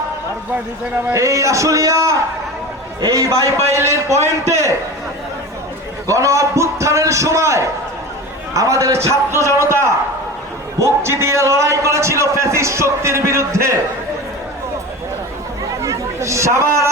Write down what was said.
এই আশুলিয়া, এই বাইপাইলের পয়েন্টে গণ অভ্যুত্থানের সময় আমাদের ছাত্র জনতা বুক চিতিয়ে লড়াই করেছিল ফ্যাসিস্ট শক্তির বিরুদ্ধে। সাভার।